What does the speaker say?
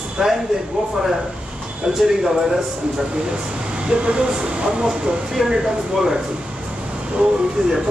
Time they go for culturing the virus and bacteria, they produce almost 300 times more vaccine. So it is.